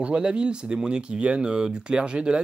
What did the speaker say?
Bourgeois de la ville, c'est des monnaies qui viennent du clergé de la